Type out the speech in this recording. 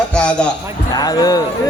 కాదా? కాదు.